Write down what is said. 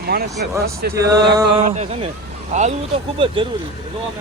માણસને સ્વાસ્થ્ય રાખવા માટે છે ને હાલવું તો ખૂબ જ જરૂરી છે. જો.